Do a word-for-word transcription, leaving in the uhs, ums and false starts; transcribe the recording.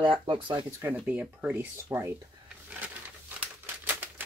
That looks like it's gonna be a pretty swipe.